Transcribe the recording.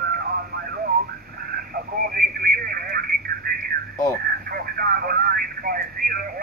On my log, according to your working conditions. Oh. Fox Tango 950.